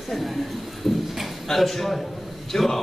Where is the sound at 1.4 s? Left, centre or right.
Centre.